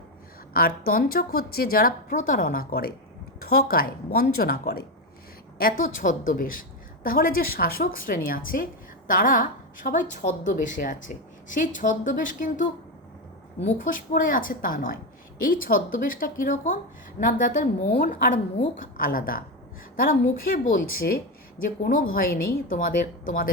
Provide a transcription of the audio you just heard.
আর তঞ্চক হচ্ছে যারা প্রতারণা করে, ঠকায়, বঞ্চনা করে। এত ছদ্মবেশ। তাহলে যে শাসক শ্রেণী আছে তারা সবাই ছদ্মবেশে আছে। সেই ছদ্মবেশ কিন্তু মুখোশ পরে আছে তা নয়। এই ছদ্মবেশটা কীরকম না, তাদের মন আর মুখ আলাদা। তারা মুখে বলছে যে কোনো ভয় নেই তোমাদের।